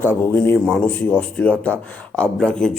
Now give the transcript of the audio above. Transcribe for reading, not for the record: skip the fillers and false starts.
ভগিনীর মানসিক অস্থিরতা আপনাকে।